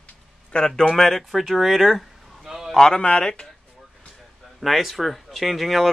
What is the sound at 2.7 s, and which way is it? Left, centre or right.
Speech, centre.